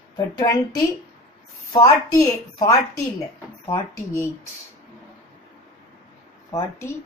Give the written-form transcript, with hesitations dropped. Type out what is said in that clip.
இப்போ 20 40 40 இல்லை 48 40.